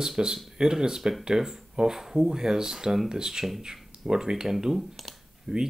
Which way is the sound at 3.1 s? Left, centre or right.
Right.